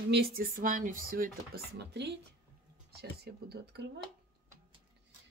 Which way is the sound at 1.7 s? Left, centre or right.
Right.